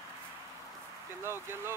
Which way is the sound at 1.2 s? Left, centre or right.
Right.